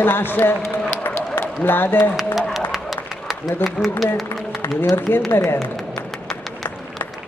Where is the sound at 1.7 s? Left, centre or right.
Left.